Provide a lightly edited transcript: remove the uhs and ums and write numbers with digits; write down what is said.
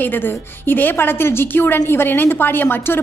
செய்தது. இதே படத்தில் ஜிக்கியுடன் இவர் இணைந்து பாடிய மற்றொரு